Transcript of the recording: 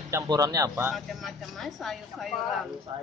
Campurannya apa? Macam-macam aja sayur-sayuran.